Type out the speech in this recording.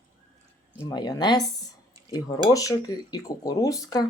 І майонез, і горошок, і кукурузка.